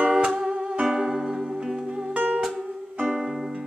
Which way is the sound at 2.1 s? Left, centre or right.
Right.